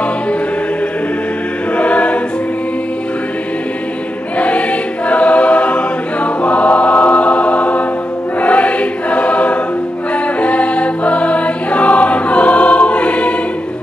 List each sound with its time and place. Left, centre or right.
1.8 s choir: left
4.4 s choir: left
10.4 s music: left